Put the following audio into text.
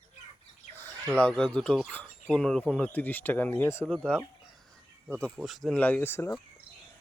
লাউ গাছ দুটো 15 15 30 টাকা নিয়েছিল দাম, গত পরশু দিন লাগিয়েছিলাম।